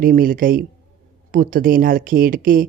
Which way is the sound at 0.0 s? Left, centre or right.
Right.